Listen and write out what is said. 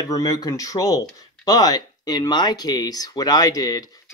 Remote control. But in my case, what I did